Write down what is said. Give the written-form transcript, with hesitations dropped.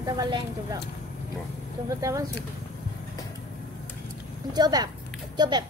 แต่วันแรงจบแล้ว จบแต่วันศุกร์ จบแบบ